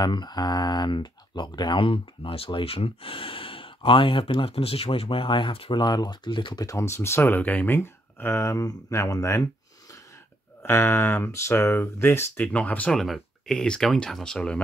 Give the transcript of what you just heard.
And lockdown and isolation, I have been left in a situation where I have to rely a little bit on some solo gaming now and then. So this did not have a solo mode. It is going to have a solo mode.